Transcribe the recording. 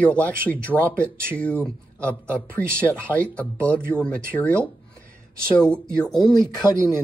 You'll actually drop it to a preset height above your material. So you're only cutting in.